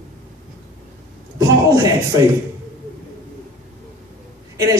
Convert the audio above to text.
Paul had favor. And as